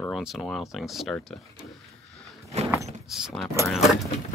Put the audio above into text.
Every once in a while things start to slap around.